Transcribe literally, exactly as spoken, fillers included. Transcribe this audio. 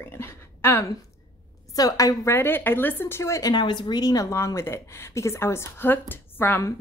Um, so I read it, I listened to it, and I was reading along with it because I was hooked from